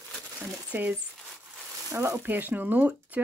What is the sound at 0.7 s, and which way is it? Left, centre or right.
Speech, right.